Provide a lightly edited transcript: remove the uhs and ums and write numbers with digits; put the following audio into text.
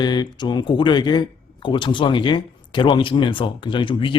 좀 고구려 장수왕에게 개로왕이 죽으면서 굉장히 좀 위기에